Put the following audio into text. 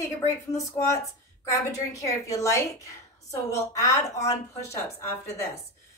Take a break from the squats. Grab a drink here if you like. So we'll add on push-ups after this.